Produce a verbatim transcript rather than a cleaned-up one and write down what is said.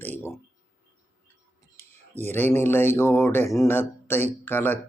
தெய்வம். இறைநிலையோடெண்ணத்தைக் கலக்.